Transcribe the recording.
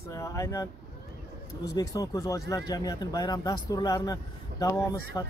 Aynan O'zbekiston ko'zi ojizlar jamiyatining bayram dasturlarini davomi sifatida.